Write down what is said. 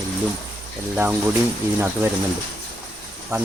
എല്ലാം കൂടി ഇതിനകത്ത് വരുന്നുണ്ട്. അപ്പം.